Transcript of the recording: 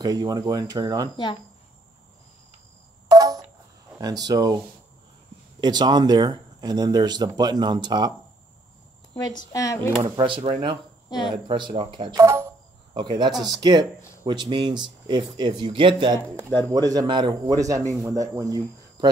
Okay, you want to go ahead and turn it on? Yeah. And so it's on there, and then there's the button on top. Which you want to press it right now? Yeah. Go ahead, press it. I'll catch it. Okay, that's a skip, which means if you get that, what does that matter? What does that mean when you press?